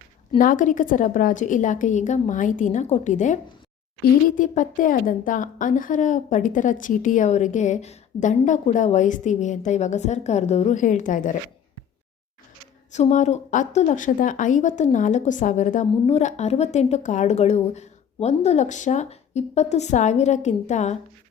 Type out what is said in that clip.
ನಾಗರಿಕ ಸರಬರಾಜು ಇಲಾಖೆ ಈಗ ಮಾಹಿತಿನ ಕೊಟ್ಟಿದೆ. ಈ ರೀತಿ ಪತ್ತೆಯಾದಂಥ ಅನರ್ಹ ಪಡಿತರ ಚೀಟಿಯವರಿಗೆ ದಂಡ ಕೂಡ ವಹಿಸ್ತೀವಿ ಅಂತ ಇವಾಗ ಸರ್ಕಾರದವರು ಹೇಳ್ತಾ ಇದ್ದಾರೆ. ಸುಮಾರು 10,54,368 ಕಾರ್ಡುಗಳು 1,20,000ಕ್ಕಿಂತ.